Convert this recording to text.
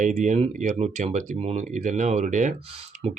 கைதி எண் 253 இதெல்லாம் அவருடைய முக்கிய.